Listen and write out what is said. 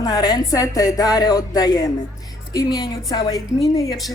Ręce te dary oddajemy. W imieniu całej gminy je.